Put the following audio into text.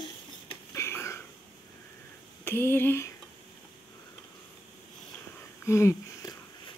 तेरे।